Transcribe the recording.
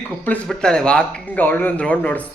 ಕುಪ್ಪಳಿಸ್ಬಿಡ್ತಾಳೆ walking. ಅವಳು ಒಂದು round.